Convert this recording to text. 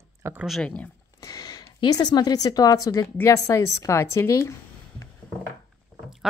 окружения. Если смотреть ситуацию для соискателей,